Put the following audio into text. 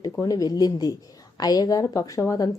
పెట్టుకొని వెళ్ళింది. అయ్యగారు పక్షవాతం.